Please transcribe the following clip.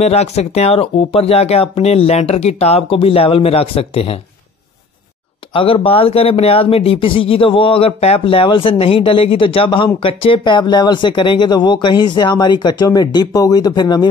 में रख सकते हैं और ऊपर जाके अपने लेंटर की टॉप को भी लेवल में रख सकते हैं। अगर बात करें बुनियाद में डीपीसी की, तो वो अगर पाइप लेवल से नहीं डलेगी तो जब हम कच्चे पाइप लेवल से करेंगे तो वो कहीं से हमारी कच्चों में डिप हो गई तो फिर नमी।